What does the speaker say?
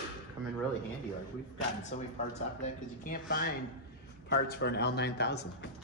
Come in really handy. Like, we've gotten so many parts off of that because you can't find parts for an L9000.